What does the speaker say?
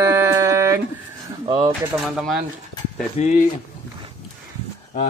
Oke teman-teman, jadi.